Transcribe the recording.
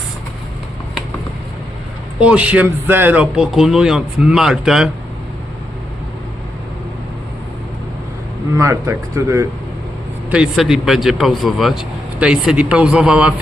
8-0 pokonując Maltę. Malta, który w tej serii będzie pauzować. W tej serii pauzowała.